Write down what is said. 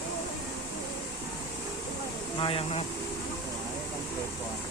มายังนะครับ